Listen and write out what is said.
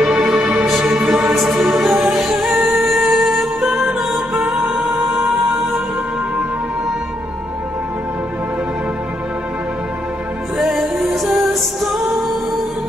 She cries to the heaven above. There is a stone.